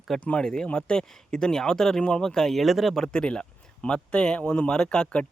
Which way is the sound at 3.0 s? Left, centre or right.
Centre.